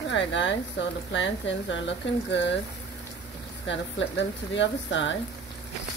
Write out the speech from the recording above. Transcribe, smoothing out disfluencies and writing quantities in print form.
Alright guys, so the plantains are looking good. Just got to flip them to the other side.